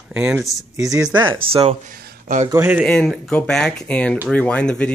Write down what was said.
And it's easy as that. So go ahead and go back and rewind the video.